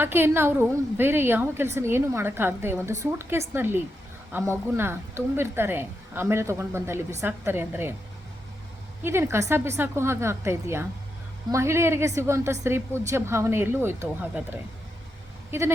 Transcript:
ಆಕೆಯನ್ನು ಅವರು ಬೇರೆ ಯಾವ ಕೆಲಸ ಏನು ಮಾಡೋಕ್ಕಾಗದೆ ಒಂದು ಸೂಟ್ ಕೇಸ್ನಲ್ಲಿ ಆ ಮಗುನ ತುಂಬಿರ್ತಾರೆ. ಆಮೇಲೆ ತೊಗೊಂಡು ಬಂದಲ್ಲಿ ಬಿಸಾಕ್ತಾರೆ. ಅಂದರೆ ಇದೇನು ಕಸ ಬಿಸಾಕೋ ಹಾಗೆ ಆಗ್ತಾ ಇದೆಯಾ? ಮಹಿಳೆಯರಿಗೆ ಸಿಗುವಂಥ ಸ್ತ್ರೀ ಪೂಜ್ಯ ಭಾವನೆ ಎಲ್ಲೂ ಹೋಯ್ತು ಹಾಗಾದರೆ? ಇದನ್ನು.